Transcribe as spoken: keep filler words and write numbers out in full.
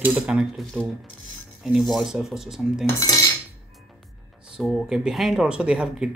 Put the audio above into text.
You to connect it to any wall surface or something. So okay, behind also they have